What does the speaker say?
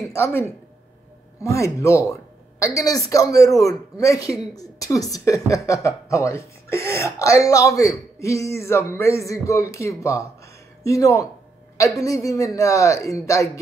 I mean, my lord, against Cameroon, making two. I love him. He is amazing goalkeeper. You know, I believe even in that.